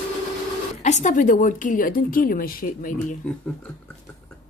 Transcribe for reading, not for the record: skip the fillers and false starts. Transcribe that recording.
I stop with the word kill you. I don't kill you, my shit, my dear.